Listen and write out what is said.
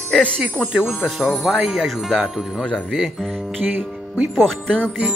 Esse conteúdo, pessoal, vai ajudar a todos nós a ver que o importante